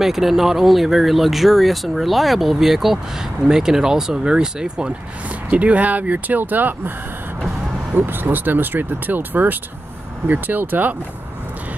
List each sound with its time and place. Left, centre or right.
0.0 s speech: centre; by 6.9 s right
7.9 s speech: right